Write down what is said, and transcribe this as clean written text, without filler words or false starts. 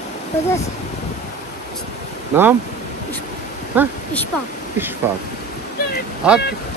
नाम? हाँ? इशफाक। इशफाक। आप?